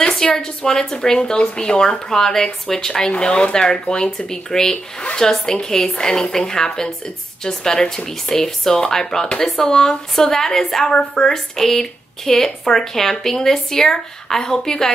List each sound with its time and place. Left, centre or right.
0.3 s a woman's voice: centre